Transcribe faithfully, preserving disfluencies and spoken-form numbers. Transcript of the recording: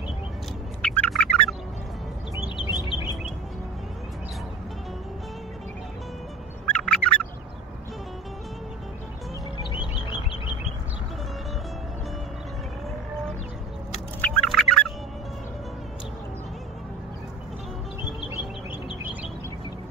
(no speech)